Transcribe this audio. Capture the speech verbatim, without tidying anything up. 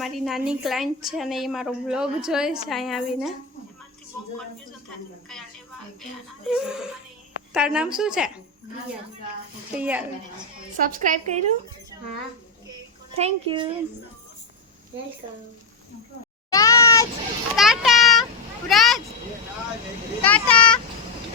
મારી નાની ક્લાયન્ટ છે અને એ મારો બ્લોગ જોઈ છે અહીંયા આવીને. તારું નામ શું છે? પ્રિયા. સબસ્ક્રાઈબ કર્યું? હા. Thank you. Welcome. Raj, Tata. Raj, Tata.